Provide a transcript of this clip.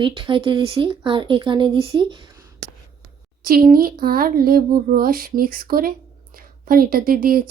খাইতে দিছি। আর এখানে দিছি চিনি আর লেবুর রস মিক্স করে পানিটাতে দিয়েছি।